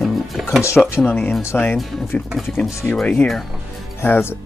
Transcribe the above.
And the construction on the inside, if you can see right here, has